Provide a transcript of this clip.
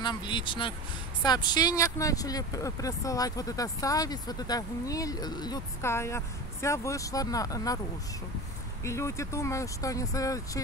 Нам в личных сообщениях начали присылать вот эта зависть, вот эта гниль людская, вся вышла наружу. И люди думают, что они